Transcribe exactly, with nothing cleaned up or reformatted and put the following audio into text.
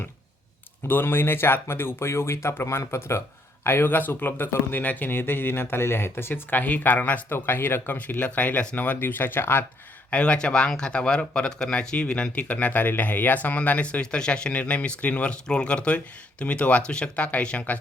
दोन महिन्याच्या आतमध्ये उपयोगिता प्रमाणपत्र आयोगास उपलब्ध करून देण्याचे निर्देश देण्यात आलेले आहे. तसेच काही कारणास्तव काही रक्कम शिल्लक राहिल्यास नव्वद दिवसाच्या आत आयोगाच्या बँक खात्यावर परत करण्याची विनंती करण्यात आलेली आहे. या संबंधाने सविस्तर शासन निर्णय मी स्क्रीनवर स्क्रोल करतोय, तुम्ही तो वाचू शकता. काही शंका.